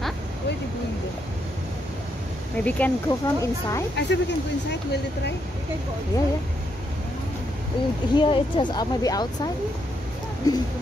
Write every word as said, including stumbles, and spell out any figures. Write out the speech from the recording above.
Huh? Where the window? Maybe can go from inside. I said we can go inside. Will it try? We can go Yeah, yeah. Here it's just uh, maybe outside.